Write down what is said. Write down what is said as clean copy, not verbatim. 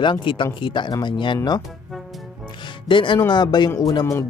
Lang, kitang-kita naman yan, no? Then ano nga ba yung una mong